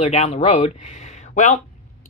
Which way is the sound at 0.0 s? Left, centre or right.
Left.